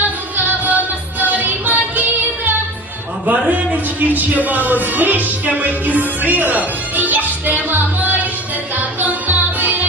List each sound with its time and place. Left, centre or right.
0.0 s music: right
3.2 s speech: right
8.7 s music: right